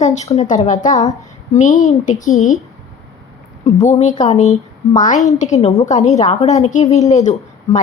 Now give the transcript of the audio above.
దంచుకున్న తర్వాత మీ ఇంటికి భూమి కానీ మా ఇంటికి నువ్వు కానీ రావడానికి వీల్లేదు.